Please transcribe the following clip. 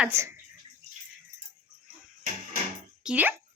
কি রে?